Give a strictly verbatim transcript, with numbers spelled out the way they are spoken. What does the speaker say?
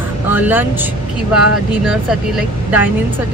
Lunch किंवा डिनरसाठी, like डायनिंगसाठी.